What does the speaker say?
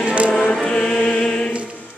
King.